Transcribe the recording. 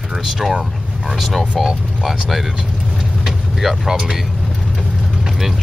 After a storm or a snowfall last night, we got probably an inch.